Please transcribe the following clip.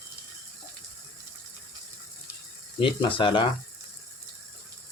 Meet masala.